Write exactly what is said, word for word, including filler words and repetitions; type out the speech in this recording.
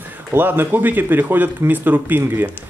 Ладно, кубики переходят к мистеру Пингви.